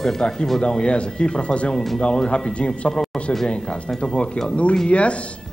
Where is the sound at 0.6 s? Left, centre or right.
Left.